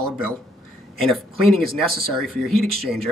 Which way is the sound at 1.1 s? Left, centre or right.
Centre.